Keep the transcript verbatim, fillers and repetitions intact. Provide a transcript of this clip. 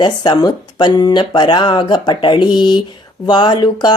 समुत्पन्न परागपटली वालुका.